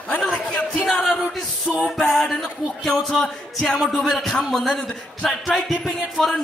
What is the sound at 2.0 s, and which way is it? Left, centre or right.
A man's voice, centre.